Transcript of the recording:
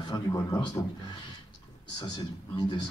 Fin du mois de mars, donc ça c'est mi-décembre.